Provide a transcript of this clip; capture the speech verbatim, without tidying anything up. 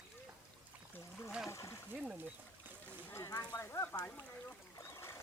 ดึงห้างมันจะกินเลยนี่ ห่างไปเด้อป่ายังไงอยู่